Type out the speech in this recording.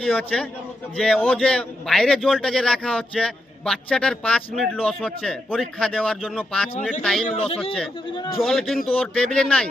কি হচ্ছে যে ও যে বাইরে জলটা যে রাখা হচ্ছে, বাচ্চাটার 5 মিনিট লস হচ্ছে, পরীক্ষা দেওয়ার জন্য 5 minute time loss হচ্ছে। জল কিন্তু ওর টেবিলে নাই।